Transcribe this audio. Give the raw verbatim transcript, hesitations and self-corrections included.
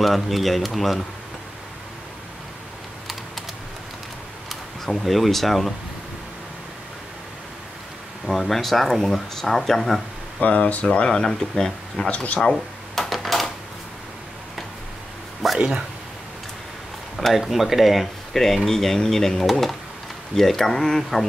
Lên như vậy nó không lên, không hiểu vì sao nữa. Rồi bán sát luôn mọi người, sáu trăm ha, à, xin lỗi là năm mươi ngàn, mã số sáu bảy nè. Ở đây cũng là cái đèn, cái đèn như dạng như đèn ngủ vậy. Về cắm không.